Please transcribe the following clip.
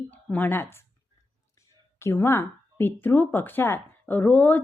म्हणाच किंवा पितृपक्षात रोज.